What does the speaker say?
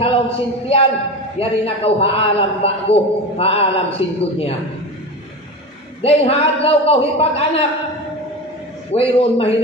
Ha lawm sin tiyan, yari na kaw ha alam ba'gu, ha alam sin dunya. Dayn ha adlaw kaw hipag-anak, wayruun mahinang